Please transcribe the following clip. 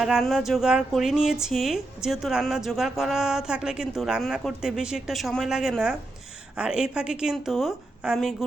রান্না জোগাড় করে নিয়েছি। যেহেতু রান্না জোগাড় করা থাকলে কিন্তু রান্না করতে বেশি একটা সময় লাগে না। আর এই ফাঁকে কিন্তু আমি।